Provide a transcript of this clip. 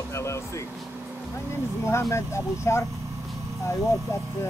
LLC. My name is Mohammed Abu Shark. I work at